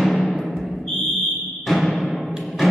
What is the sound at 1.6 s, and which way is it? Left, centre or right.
Music, centre.